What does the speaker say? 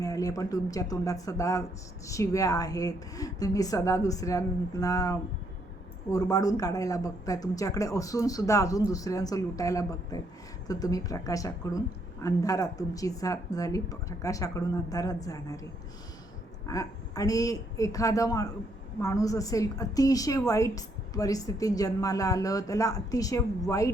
मिळाली, पण तुमच्या तोंडात सदा शिव्या आहेत, तुम्ही सदा दुसऱ्यांना ओरबाडून काढायला बघताय, तुमच्याकडे असूनसुद्धा अजून दुसऱ्यांचं लुटायला बघतायत, तर तुम्ही प्रकाशाकडून अंधारात, तुमची जात झाली प्रकाशाकडून अंधारात जाणारे. आणि एखादा माणूस असेल, अतिशय वाईट परिस्थितीत जन्माला आलं, त्याला अतिशय वाईट.